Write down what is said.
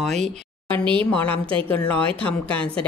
วันนี้หมอลำใจเกินร้อยทำการแสดง